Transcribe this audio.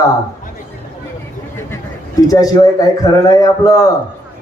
तिच्याशिवाय काही खरं नाही आपलं.